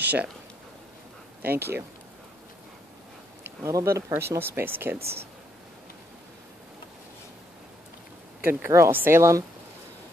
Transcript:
Shit. Thank you. A little bit of personal space, kids. Good girl, Salem.